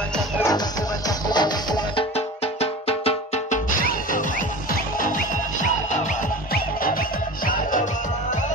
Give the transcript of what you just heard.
(no speech)